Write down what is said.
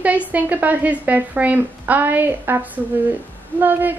You guys think about his bed frame? I absolutely love it.